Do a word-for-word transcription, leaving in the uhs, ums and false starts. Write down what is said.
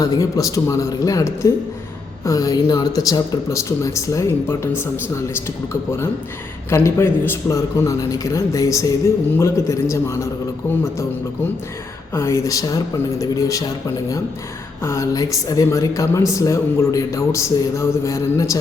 அதிக plus two மாணவர்களே, அடுத்து இன்னும் அடுத்த chapter plus two மேக்ஸில் இம்பார்ட்டன்ட் சம்ஸ் நான் லிஸ்ட்டு கொடுக்க போகிறேன். கண்டிப்பாக இது யூஸ்ஃபுல்லாக இருக்கும்னு நான் நினைக்கிறேன். தயவுசெய்து உங்களுக்கு தெரிஞ்ச மாணவர்களுக்கும் மற்றவங்களுக்கும் இதை ஷேர் பண்ணுங்கள், இந்த வீடியோ ஷேர் பண்ணுங்கள். லைக்ஸ், அதே மாதிரி கமெண்ட்ஸில் உங்களுடைய டவுட்ஸு ஏதாவது வேறு என்ன.